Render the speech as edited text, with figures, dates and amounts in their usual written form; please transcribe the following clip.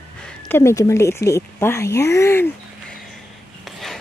Ito medyo maliit-liit pa. Ayan.